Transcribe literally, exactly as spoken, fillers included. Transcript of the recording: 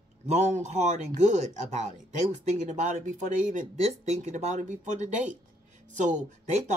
long, hard, and good about it. They was thinking about it before they even, this thinking about it before the date. So they thought.